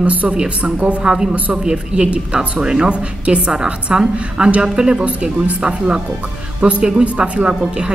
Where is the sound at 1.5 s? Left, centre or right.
Right.